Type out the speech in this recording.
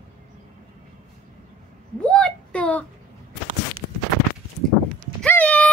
What the?